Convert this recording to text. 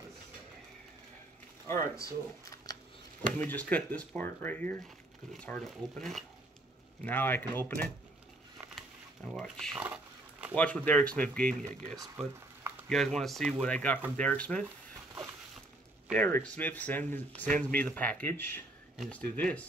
Alright, so let me just cut this part right here because it's hard to open it. Now I can open it and watch. Watch what Derek Smith gave me, I guess. But you guys want to see what I got from Derek Smith? Derek Smith sends me the package. And just do this.